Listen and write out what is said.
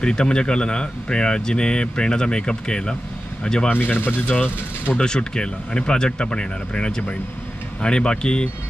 प्रीतम म्हणजे कळलं ना, जिने प्रेरणाचा मेकअप केला जेव्हा आम्ही गणपतीचं फोटोशूट केलं. आणि प्राजक्ता पण येणार आहे, प्रेरणाची बहीण. आणि बाकी.